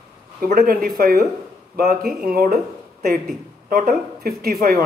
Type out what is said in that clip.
ഇവിടെ 25, ബാക്കി ഇങ്ങോട്ട് 30, ടോട്ടൽ 55.